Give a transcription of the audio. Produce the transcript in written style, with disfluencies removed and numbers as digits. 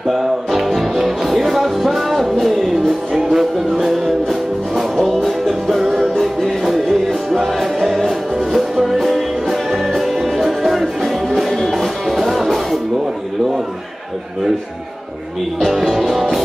About. In about 5 minutes, in walked a man, holding the verdict in his right hand. The burning man in the first degree. Oh, Lordy, Lordy, have mercy on me.